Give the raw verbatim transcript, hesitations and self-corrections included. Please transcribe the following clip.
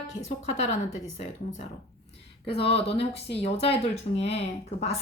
계속하다라는 뜻이 있어요, 동사로. 그래서 너네 혹시 여자애들 중에 그 마스